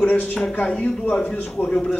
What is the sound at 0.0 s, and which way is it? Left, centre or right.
A man's voice, left.